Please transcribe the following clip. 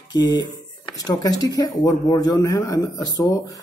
कि स्टोकेस्टिक है, overbought zone है, सो।